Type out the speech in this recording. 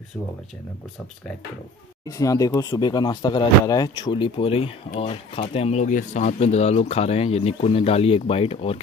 सुबह चैनल को सब्सक्राइब करो। इस यहाँ देखो सुबह का नाश्ता करा जा रहा है, छोली पूरी, और खाते हैं हम लोग। ये साथ में दादा लोग खा रहे हैं। ये निक्कू ने डाली एक बाइट और।